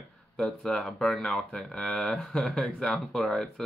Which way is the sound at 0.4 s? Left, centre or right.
Centre.